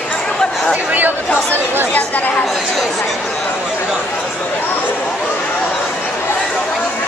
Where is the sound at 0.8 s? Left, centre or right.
Right.